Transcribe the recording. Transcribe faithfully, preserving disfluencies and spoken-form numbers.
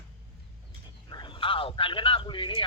อ้าวกาญจนบุรีนี่ไง